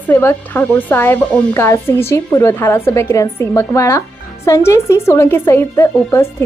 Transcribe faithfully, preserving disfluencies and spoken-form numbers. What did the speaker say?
સેવક ઠાકોર સાહેબ ઓમકારસિંહજી, પૂર્વ ધારાસભ્ય કિરણસિંહ મકવાણા, સંજયસિંહ સોલંકી સહિત ઉપસ્થિત.